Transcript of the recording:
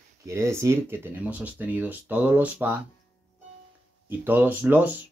Quiere decir que tenemos sostenidos todos los fa y todos los